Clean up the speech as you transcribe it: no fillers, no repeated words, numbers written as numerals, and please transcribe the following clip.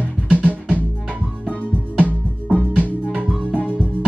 (no speech)